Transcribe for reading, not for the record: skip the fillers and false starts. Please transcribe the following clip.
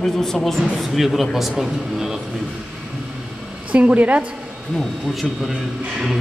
Păi s-a văzut zgârietura pe asfalt când ne-a dat mine. Singuri erați? Nu, cu cel care e.